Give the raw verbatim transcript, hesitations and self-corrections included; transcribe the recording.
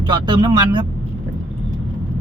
จอดเติมน้ำมันครับ